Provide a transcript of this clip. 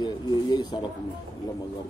यही सारा लम्बा।